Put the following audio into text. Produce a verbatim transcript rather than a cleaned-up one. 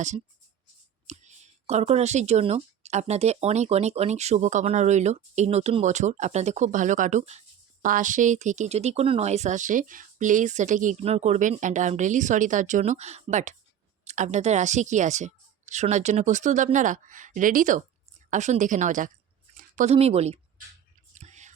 আছেন। কর্কট রাশির জন্য আপনাদের অনেক অনেক অনেক শুভকামনা রইল। এই নতুন বছর আপনাদের খুব ভালো কাটুক। পাশে থেকে যদি কোনো নয়েস আসে, প্লিজ সেটাকে ইগনোর করবেন, and I am really sorry তার জন্য। বাট আপনাদের রাশি কী আছে শোনার জন্য প্রস্তুত আপনারা? রেডি তো? আসুন দেখে নেওয়া যাক। প্রথমেই বলি।